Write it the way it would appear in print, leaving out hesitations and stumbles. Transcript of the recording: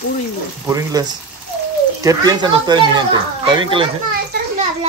Puro inglés. Puro inglés. ¿Qué piensan ustedes, mi gente? ¿Está bien que les Maestros me hablaron.